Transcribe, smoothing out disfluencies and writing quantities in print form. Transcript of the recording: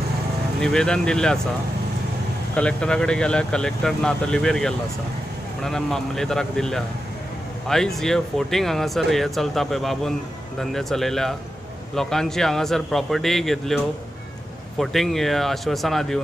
निवेदन दिल्लें आसा. कलेक्टरा कडेन गेल्यार कलेक्टर ना, आतां लिवेर गेल्लो आसा, म्हणून आमी मामलेदाराक दिल्लें आहा. आयज हे फोटींग हांगासर हे चलता पळय, बाबून धंदे चलयल्या, लोकांची हांगासर प्रॉपर्टी घेतल्यो फोटींग हे आश्वासनां दिवन.